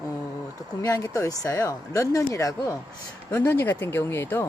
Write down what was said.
또 구매한 게 또 있어요. 런런이라고, 런런이 같은 경우에도.